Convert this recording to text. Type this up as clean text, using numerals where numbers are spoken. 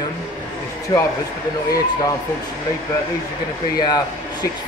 There's two others, but they're not here today, unfortunately. But these are going to be our six.